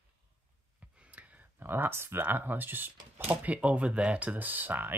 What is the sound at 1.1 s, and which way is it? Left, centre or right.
Speech, right.